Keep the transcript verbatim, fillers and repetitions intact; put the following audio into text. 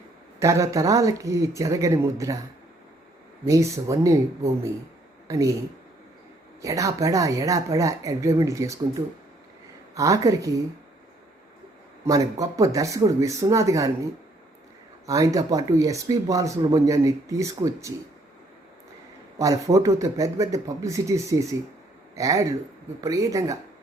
తరతరాలకి చెరగని ముద్ర మీ సువర్ణ భూమి అని ఎడాపెడా ఎడాపెడా అడ్వర్టైజ్మెంట్లు చేసుకుంటూ ఆఖరికి మన గొప్ప దర్శకుడు విశ్వనాథ్ గారిని, ఆయనతో పాటు ఎస్పి బాలసుబ్రహ్మణ్యాన్ని తీసుకొచ్చి వాళ్ళ ఫోటోతో పెద్ద పెద్ద పబ్లిసిటీస్ చేసి యాడ్లు విపరీతంగా.